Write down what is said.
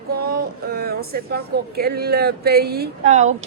On ne sait pas encore quel pays. Ah, ok.